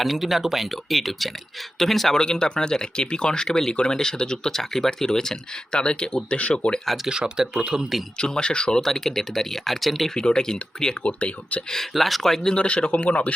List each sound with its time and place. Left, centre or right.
0.0 s speech: centre
2.1 s speech: centre
6.8 s speech: centre
7.1 s speech: centre
8.2 s speech: left
8.8 s speech: centre
10.2 s speech: centre
11.0 s a man's voice: left
11.7 s speech: centre
12.5 s a man's voice: left